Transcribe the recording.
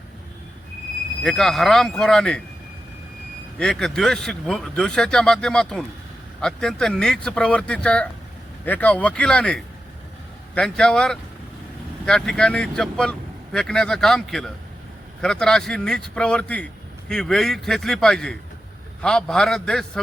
एका हरामखोराने एक द्वेषाच्या माध्यमातून अत्यंत नीच प्रवृत्तीच्या एका वकिलाने त्यांच्यावर त्या ठिकाणी चप्पल फेकण्याचं काम केलं. खरं तर अशी नीच प्रवृत्ती ही वेळी ठेचली पाहिजे. हा भारत देश.